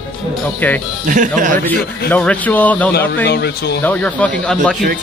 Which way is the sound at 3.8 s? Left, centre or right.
Centre.